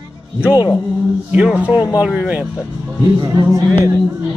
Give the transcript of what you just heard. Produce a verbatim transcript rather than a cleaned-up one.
Giuro, io non sono un malvivente. Si vede.